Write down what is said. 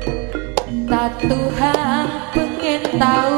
Tatuhang pengen tahu.